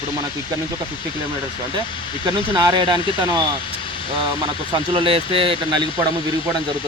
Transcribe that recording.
ఇప్పుడు మనకు ఇక్కడ నుంచి ఒక 50 కిలోమీటర్స్ అంటే ఇక్కడ నుంచి నారేయడానికి తను మనకు సంచులలో వేస్తే ఇట్లా నలిగిపోవడము, విరిగిపోవడం జరుగుతుంది.